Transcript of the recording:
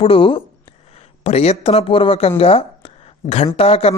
ఇప్పుడు ప్రయత్నపూర్వకంగా ఘంటాకర్ణ.